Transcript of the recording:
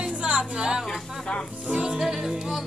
In zadnja, evo.